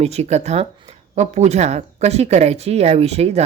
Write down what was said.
कथा व पूजा कशी करायची याविषयी.